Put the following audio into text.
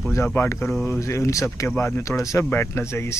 पूजा पाठ करो, उन सब के बाद में थोड़ा सा बैठना चाहिए।